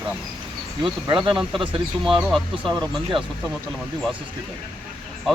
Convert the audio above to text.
ಗ್ರಾಮ ಇವತ್ತು ಬೆಳೆದ ನಂತರ ಸರಿಸುಮಾರು 10,000 ಮಂದಿ ಆ ಸುತ್ತಮುತ್ತಲ ಮಂದಿ ವಾಸಿಸ್ತಿದ್ದಾರೆ.